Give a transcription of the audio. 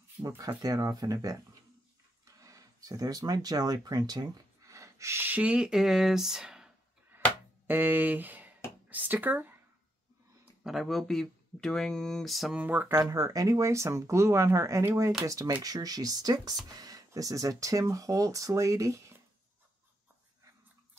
We'll cut that off in a bit. So there's my jelly printing. She is a sticker, but I will be doing some work on her anyway, some glue on her anyway, just to make sure she sticks. This is a Tim Holtz lady.